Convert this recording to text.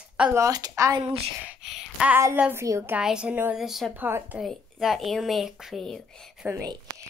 A lot, and I love you guys and all the support that you make for me.